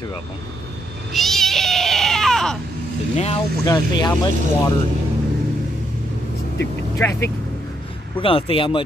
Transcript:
Two of them. Yeah! So now we're going to see how much water. Stupid traffic. We're going to see how much.